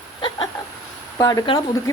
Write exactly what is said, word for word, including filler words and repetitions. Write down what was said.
അപ്പം അടുക്കള പുതുക്കി.